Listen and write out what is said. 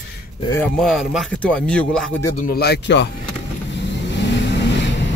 É, mano, marca teu amigo, larga o dedo no like, ó.